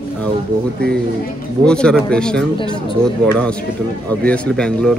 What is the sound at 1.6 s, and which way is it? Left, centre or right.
Speech, centre.